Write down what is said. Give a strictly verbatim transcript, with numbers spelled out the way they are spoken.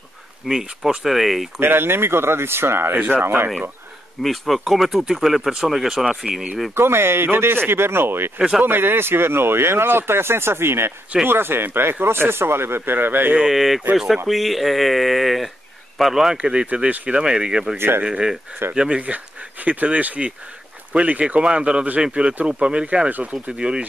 Mi sposterei qui. Era il nemico tradizionale, diciamo, ecco. Mi, come tutte quelle persone che sono affini. Come i tedeschi per noi, come i tedeschi per noi, è una lotta senza fine, sì. Dura sempre, ecco, lo stesso vale per, per Veio. E questa qui è... Parlo anche dei tedeschi d'America, perché certo, certo. Gli americani, i tedeschi, quelli che comandano ad esempio le truppe americane, sono tutti di origine